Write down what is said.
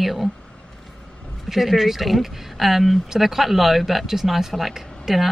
Heel, which is interesting. Cool. So they're quite low, but just nice for like dinner.